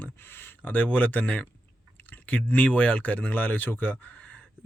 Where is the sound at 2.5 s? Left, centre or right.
Left.